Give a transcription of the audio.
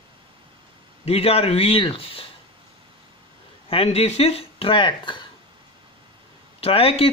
These are wheels and this is track. Track is